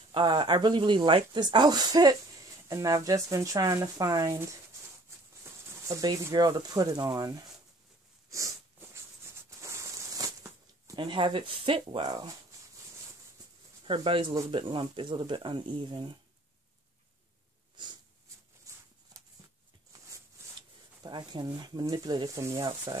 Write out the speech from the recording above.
I really, really like this outfit, and I've just been trying to find a baby girl to put it on and have it fit well. Her belly's a little bit lumpy, it's a little bit uneven. But I can manipulate it from the outside.